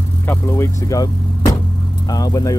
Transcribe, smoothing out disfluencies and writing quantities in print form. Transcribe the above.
A couple of weeks ago when they